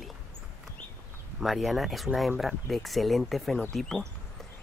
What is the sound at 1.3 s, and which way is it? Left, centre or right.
Speech, centre.